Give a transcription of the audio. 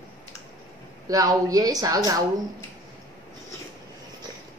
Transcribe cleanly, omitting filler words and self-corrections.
Gầu dễ sợ gầu luôn.